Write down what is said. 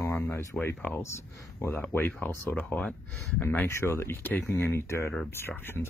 On those weepholes, or that weephole sort of height, and make sure that you're keeping any dirt or obstructions